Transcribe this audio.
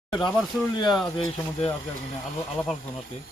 Rubber Churulia আজকে এই সম্বন্ধে আজকে মানে আলাপ আলোচনা আর কি।